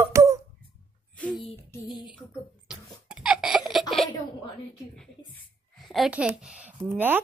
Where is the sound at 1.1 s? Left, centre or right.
Centre.